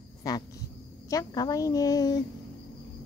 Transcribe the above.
さきちゃんかわいいね。